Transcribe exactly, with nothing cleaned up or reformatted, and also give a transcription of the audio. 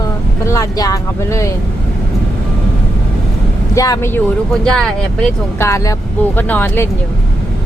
เป็นลาดยางเอาไปเลย ย่าไม่อยู่ทุกคนย่าแอบไปเล่นสงกรานต์แล้วปูก็นอนเล่นอยู่